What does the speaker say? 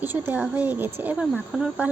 কিছু দেওয়া হয়ে গেছে, এবার মাখানোর পালা।